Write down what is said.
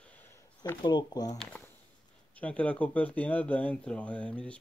Eccolo qua. C'è anche la copertina dentro e mi dispiace.